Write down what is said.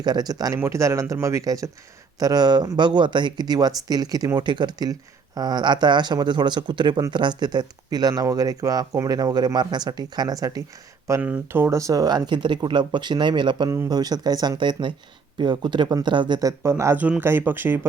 करायचेत आणि मोठे झाल्यानंतर मग विकायचेत. तर बघू आता हे किती वाचतील, किती मोठे करतील. आता अशामध्ये थोडंसं कुत्रे पण त्रास देत आहेत पिलांना वगैरे किंवा कोंबडींना वगैरे मारण्यासाठी, खाण्यासाठी. पण थोडंसं आणखीन तरी कुठला पक्षी नाही मेला, पण भविष्यात काही सांगता येत नाही. कुत्रे पण त्रास देत आहेत, पण अजून काही पक्षी पण.